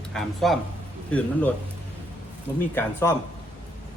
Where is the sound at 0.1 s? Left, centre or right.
Centre.